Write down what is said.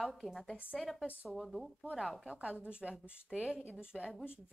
O quê? Na terceira pessoa do plural, que é o caso dos verbos ter e dos verbos.